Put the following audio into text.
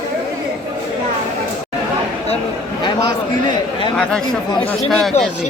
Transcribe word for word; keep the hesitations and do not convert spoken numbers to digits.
আঠাশশো পঞ্চাশ টাকা কেজি।